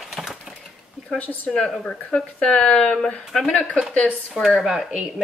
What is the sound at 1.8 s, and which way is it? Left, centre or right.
Speech, centre.